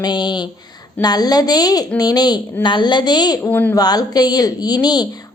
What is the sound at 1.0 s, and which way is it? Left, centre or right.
A woman's voice, left.